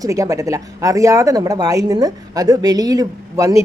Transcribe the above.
വെക്കാൻ പറ്റത്തില്ല. അറിയാതെ നമ്മുടെ വായിൽ നിന്ന് അത് വെളിയിൽ വന്നി.